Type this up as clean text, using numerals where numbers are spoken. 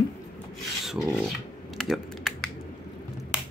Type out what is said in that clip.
So, yep.